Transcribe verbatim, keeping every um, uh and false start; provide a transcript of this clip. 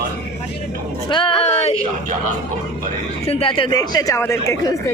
শুনতে আছে, দেখতেছে আমাদেরকে, খুঁজতে।